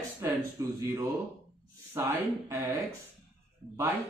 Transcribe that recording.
X tends to 0 sin x by